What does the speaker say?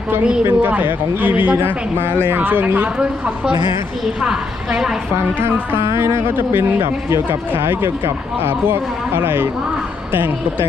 ก็เป็นกระแสของ EV นะ มาแรงช่วงนี้ รุ่น Copper นะฮะ HD ค่ะ หลายๆ ฝั่งทางซ้ายนะก็จะเป็นแบบเกี่ยวกับขายเกี่ยวกับพวกอะไร แต่งตกแต่ง